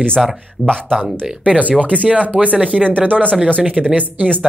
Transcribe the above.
Utilizar bastante. Pero si vos quisieras, puedes elegir entre todas las aplicaciones que tenés instaladas.